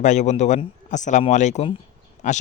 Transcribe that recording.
ভাই ও বন্ধুগণ, আসসালামু আলাইকুম। আশা